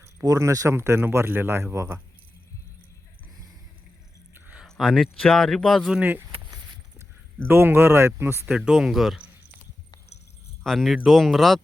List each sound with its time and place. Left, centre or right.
0.2 s speech: right
4.6 s speech: centre
6.0 s speech: right
7.4 s speech: right
8.4 s speech: centre
9.1 s a sound: centre
10.6 s speech: centre